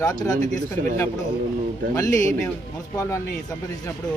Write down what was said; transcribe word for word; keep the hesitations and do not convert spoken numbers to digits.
రాత్రి రాత్రి తీసుకుని వెళ్ళినప్పుడు మళ్ళీ మేము మున్సిపల్ వాళ్ళని సంప్రదించినప్పుడు.